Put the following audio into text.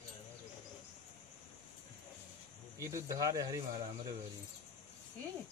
ये तो धार हरी मारा हमरे घरी।